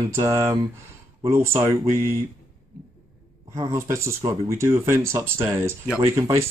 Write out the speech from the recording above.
And we'll also, how's best to describe it? We do events upstairs where you can basically